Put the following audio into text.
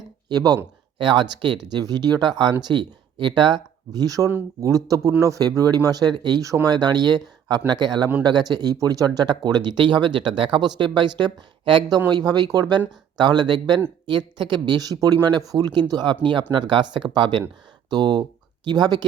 এবং আজকের যে ভিডিওটা আনছি এটা ভীষণ গুরুত্বপূর্ণ। ফেব্রুয়ারি মাসের এই সময় দাঁড়িয়ে আপনাকে অ্যালামুন্ডা গাছে এই পরিচর্যাটা করে দিতেই হবে, যেটা দেখাবো step by step, একদম ওইভাবেই করবেন, তাহলে দেখবেন এর থেকে বেশি পরিমাণে ফুল কিন্তু আপনি আপনার গাছ থেকে পাবেন। তো কীভাবে